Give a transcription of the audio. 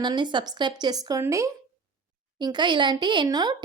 ఛానల్ని సబ్స్క్రైబ్ చేసుకోండి. ఇంకా ఇలాంటి ఎన్నో.